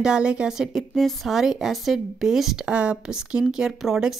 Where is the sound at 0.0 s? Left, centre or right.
Centre.